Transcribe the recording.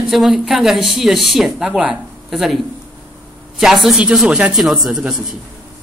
所以我们看个很细的线拉过来，在这里，假时期就是我现在箭头指的这个时期。